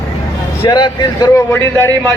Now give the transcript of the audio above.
शहरातील सर्व वडीलधारी.